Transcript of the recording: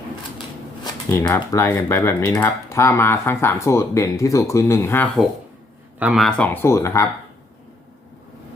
นี่นะครับไล่กันไปแบบนี้นะครับ ถ้ามาทั้ง 3 สูตรเด่นที่สุดคือ 1 5 6 ถ้ามา 2 สูตรนะครับ